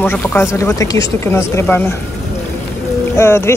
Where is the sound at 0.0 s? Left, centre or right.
Centre.